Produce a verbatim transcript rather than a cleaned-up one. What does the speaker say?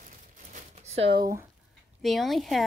So they only have